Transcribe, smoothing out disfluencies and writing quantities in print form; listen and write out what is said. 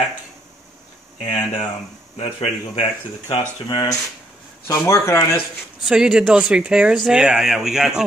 And that's ready to go back to the customer. So I'm working on this. So you did those repairs there? Yeah, we got